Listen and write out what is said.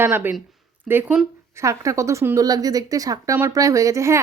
জানাবেন। দেখুন শাকটা কত সুন্দর লাগছে দেখতে। শাকটা আমার প্রায় হয়ে গেছে। হ্যাঁ।